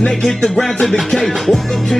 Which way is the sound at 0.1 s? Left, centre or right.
Centre.